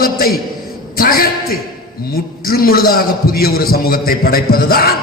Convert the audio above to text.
தகர்த்து முற்று முழுதாக புதிய ஒரு சமூகத்தை படைப்பதுதான்.